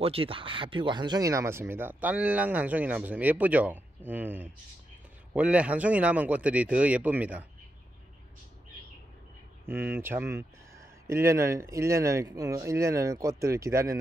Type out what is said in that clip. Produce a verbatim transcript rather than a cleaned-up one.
꽃이 다 피고 한 송이 남았습니다. 딸랑 한 송이 남았습니다. 예쁘죠? 음. 원래 한 송이 남은 꽃들이 더 예쁩니다. 음, 참, 일 년을, 일 년을, 일 년을 꽃들 기다리는.